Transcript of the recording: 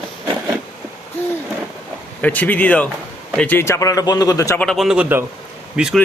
এই ছিপি দিয়ে দাও, এই যে চাপাটা বন্ধ করে দাও, চাপাটা বন্ধ করে দাও। বিস্কুটের।